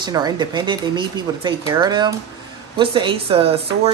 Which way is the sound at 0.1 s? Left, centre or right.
Centre.